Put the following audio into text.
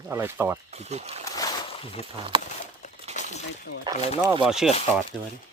อะไรตอดที่ เฮ็ดทาน อะไรนอบ่เชือดตอดอยู่วะนี่